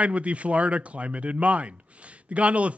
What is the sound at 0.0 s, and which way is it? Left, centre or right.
A man's voice, right.